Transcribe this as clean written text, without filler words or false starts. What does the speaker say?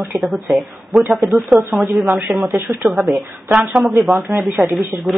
অনুষ্ঠিত হচ্ছে। বৈঠকে দুস্থ ও শ্রমজীবী মানুষের মধ্যে সুষ্ঠুভাবে ত্রাণ সামগ্রী বন্টনের বিষয়টি বিশেষ গুরুত্ব।